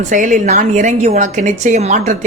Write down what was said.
செயலில் நான் இறங்கி உனக்கு நிச்சயம் மாற்றத்தை.